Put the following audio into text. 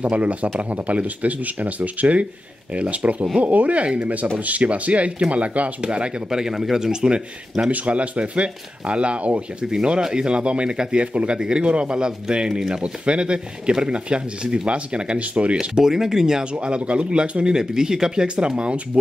Θα βάλω όλα αυτά τα πράγματα πάλι εδώ στη θέση τους. Ένας θεός ξέρει. Έλα, σπρώχτω εδώ. Ωραία είναι μέσα από τη συσκευασία. Έχει και μαλακά σφουγγαράκια εδώ πέρα για να μην γρατζουνιστούν, να μην σου χαλάσει το εφέ. Αλλά όχι, αυτή την ώρα ήθελα να δω άμα είναι κάτι εύκολο, κάτι γρήγορο, αλλά δεν είναι από ό,τι φαίνεται και πρέπει να φτιάχνεις εσύ τη βάση και να κάνεις ιστορίες. Μπορεί να γκρινιάζω, αλλά το καλό τουλάχιστον είναι επειδή είχε κάποια extra mounts.